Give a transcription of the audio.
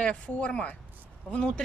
Форма. Внутри.